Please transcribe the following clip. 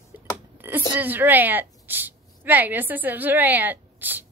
This is ranch. Magnus, this is ranch.